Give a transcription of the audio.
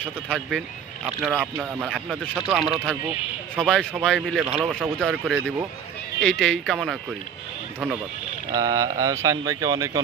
সাথে থাকবেন আপনারা, মানে আপনাদের সাথেও আমরা থাকবো। সবাই সবাই মিলে ভালোবাসা উজাড় করে দেব, এইটাই কামনা করি। ধন্যবাদ। শাহিন ভাইকে অনেক।